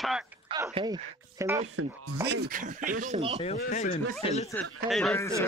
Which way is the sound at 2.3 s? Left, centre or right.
Right.